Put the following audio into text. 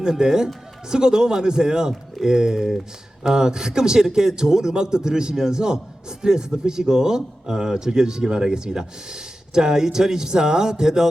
했는데 수고 너무 많으세요. 예, 가끔씩 이렇게 좋은 음악도 들으시면서 스트레스도 푸시고 즐겨주시길 바라겠습니다. 자, 2024 대덕.